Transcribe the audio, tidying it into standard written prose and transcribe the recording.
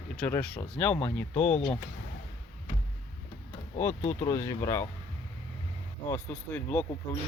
І через що? Зняв магнітолу. От тут розібрав. Ось тут стоїть блок управління.